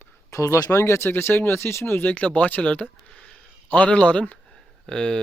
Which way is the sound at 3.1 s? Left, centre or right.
Centre.